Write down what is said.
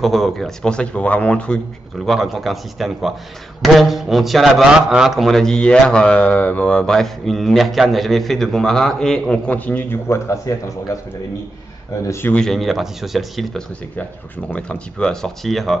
Heureux. C'est pour ça qu'il faut vraiment le truc, le voir en tant qu'un système, quoi. Bon, on tient la barre, hein, comme on a dit hier. Bref, une mercane n'a jamais fait de bon marin et on continue du coup à tracer. Attends, je regarde ce que j'avais mis dessus. Oui, j'avais mis la partie social skills parce que c'est clair qu'il faut que je me remette un petit peu à sortir.